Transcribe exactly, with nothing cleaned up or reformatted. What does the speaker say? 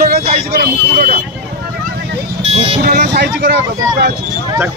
Size କର ମୁକୁଟଟା, ମୁକୁଟଟା size କର, ବଙ୍କା ଅଛି।